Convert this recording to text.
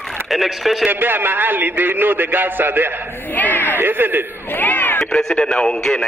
And especially mahali they know the girls are there. Isn't it? President aongee na.